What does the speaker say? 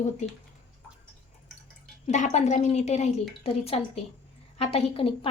होते. 10-15 मिनिटे राहिली तरी चालते. आता ही कणिक.